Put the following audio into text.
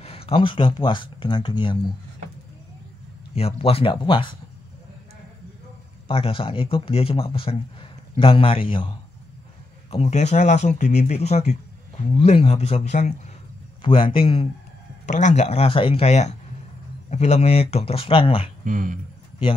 Kamu sudah puas dengan duniamu? Ya puas nggak puas. Pada saat itu beliau cuma pesan, Ndang Mario. Kemudian saya langsung di mimpi itu saya diguling habis-habisan, banting. Pernah nggak ngerasain kayak filmnya Dokter Strange lah, yang